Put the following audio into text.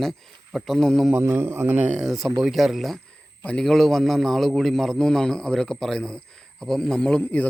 പെട്ടെന്നൊന്നും വന്ന് അങ്ങനെ സംഭവിക്കാറില്ല. പനികൾ വന്ന നാൾ കൂടി മറന്നു എന്നാണ് അവരൊക്കെ പറയുന്നത്. അപ്പം നമ്മളും ഇത്.